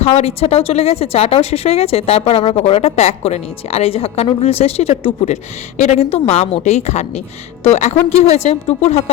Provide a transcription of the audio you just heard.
খাওয়ার ইচ্ছাটাও চলে গেছে, চাটাও শেষ হয়ে গেছে। তারপর আমরা পকোড়াটা প্যাক করে নিয়েছি। আর এই যে হাক্কা নুডলস এসেছে, এটা টুপুরের, এটা কিন্তু মা মোটেই খাননি। তো এখন কি হয়েছে, টুপুর হাক্কা